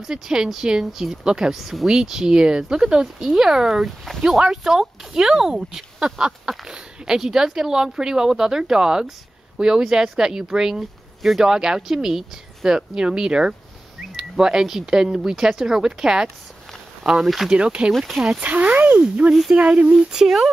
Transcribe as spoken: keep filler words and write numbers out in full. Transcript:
Attention. She's, look how sweet she is. Look at those ears. You are so cute. And she does get along pretty well with other dogs. We always ask that you bring your dog out to meet the, you know, meet her. But, and she, and we tested her with cats. Um, and she did okay with cats. Hi, you wanna say hi to me too?